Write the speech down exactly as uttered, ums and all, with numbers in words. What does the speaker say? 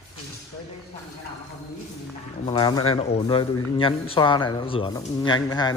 Thì tới đấy sang cái nào nó hợp lý thì mình làm. Mà làm cái này nó ổn rồi, tôi nhắn xoa này nó rửa nó cũng nhanh với hai.